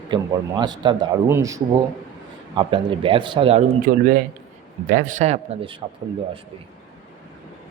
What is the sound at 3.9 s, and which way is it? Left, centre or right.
A man's voice, right.